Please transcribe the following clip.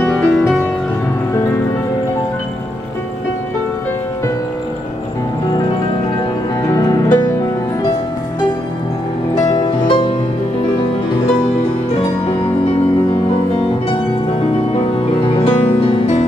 (no speech)